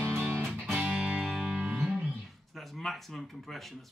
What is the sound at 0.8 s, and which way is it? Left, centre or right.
Music, right.